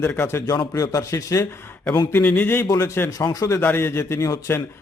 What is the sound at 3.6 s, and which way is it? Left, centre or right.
Speech, left.